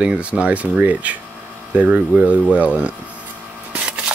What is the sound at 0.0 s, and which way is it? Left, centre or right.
Speech, right.